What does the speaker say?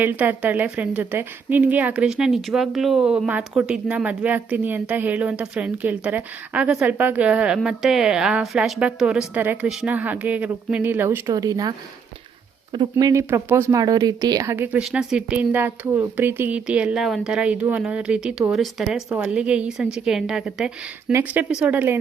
ಹೇಳ್ತಾ ಇರ್ತಾಳೆ ಫ್ರೆಂಡ್ ಜೊತೆ, ನಿನಗೆ ಆ ಕೃಷ್ಣ ನಿಜವಾಗ್ಲೂ ಮಾತು ಕೊಟ್ಟಿದ್ನ ಮದುವೆ ಆಗ್ತೀನಿ ಅಂತ ಹೇಳು ಅಂತ ಫ್ರೆಂಡ್ ಕೇಳ್ತಾರೆ. ಆಗ ಸ್ವಲ್ಪ ಮತ್ತೆ ಆ ಫ್ಲ್ಯಾಶ್ ಬ್ಯಾಕ್ ತೋರಿಸ್ತಾರೆ ಕೃಷ್ಣ ಹಾಗೆ ರುಕ್ಮಿಣಿ ಲವ್ ಸ್ಟೋರಿನ. ರುಕ್ಮಿಣಿ ಪ್ರಪೋಸ್ ಮಾಡೋ ರೀತಿ, ಹಾಗೆ ಕೃಷ್ಣ ಸಿಟ್ಟಿಂದ ಪ್ರೀತಿ ಗೀತಿ ಎಲ್ಲ ಒಂಥರ ಇದು ಅನ್ನೋ ರೀತಿ ತೋರಿಸ್ತಾರೆ. ಸೊ ಅಲ್ಲಿಗೆ ಈ ಸಂಚಿಕೆ ಎಂಡ್ ಆಗುತ್ತೆ. ನೆಕ್ಸ್ಟ್ ಎಪಿಸೋಡಲ್ಲಿ.